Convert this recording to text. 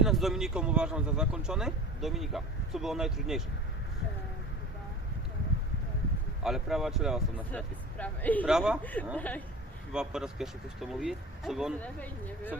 Z Dominiką uważam za zakończony. Dominika, co było najtrudniejsze? Ale prawa czy lewa strona w Z prawej. Prawa? No. Chyba po raz pierwszy ktoś to mówi. Co było, Z lewej nie wiem. Co